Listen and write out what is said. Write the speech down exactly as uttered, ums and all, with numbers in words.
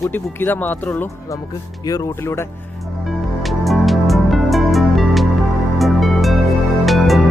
കൂട്ടി ബുക്ക് ചെയ്താൽ മാത്രമേ ഉള്ളൂ നമുക്ക് ഈ റൂട്ടിലൂടെ.